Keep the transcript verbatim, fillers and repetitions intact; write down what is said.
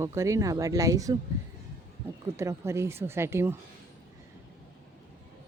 કરીને આ બાદ લાવીશું. કૂતરા ફરી સોસાયટીમાં.